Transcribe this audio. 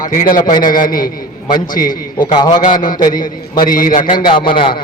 క్రీడల పైన కానీ మంచి ఒక అవగాహన ఉంటుంది. మరి ఈ రకంగా మన